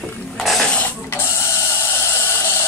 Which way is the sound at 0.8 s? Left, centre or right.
Left.